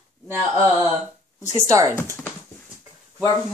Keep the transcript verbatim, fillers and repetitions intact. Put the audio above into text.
Now, uh, let's get started. Whoever